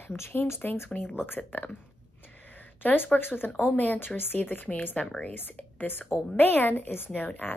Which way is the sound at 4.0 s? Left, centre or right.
Left.